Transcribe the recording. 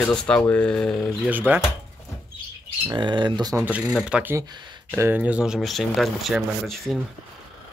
Dostały wierzbę. Dostaną też inne ptaki. Nie zdążyłem jeszcze im dać, bo chciałem nagrać film.